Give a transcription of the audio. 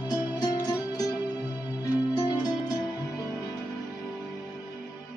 (no speech)